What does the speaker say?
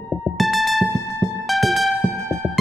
(no speech)